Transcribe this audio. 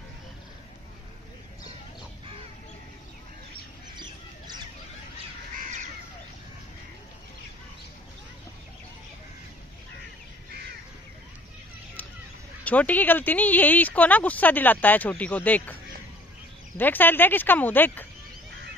छोटी की गलती नहीं, यही इसको ना गुस्सा दिलाता है छोटी को। देख देख साहिल, देख इसका मुंह देख।